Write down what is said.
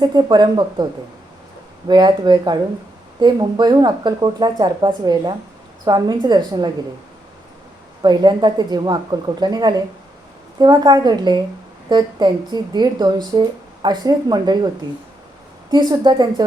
ते परमभक्त होते. वेळात वेळ काढून ते मुंबईहून अक्कलकोटला 4-5 वेळेला स्वामींच्या दर्शनाला गेले. पहिल्यांदा ते जेव्हा अक्कलकोटला निघाले तेव्हा काय घडले, तर त्यांची 150-200 आश्रित मंडळी होती, तीसुद्धा त्यांच्या.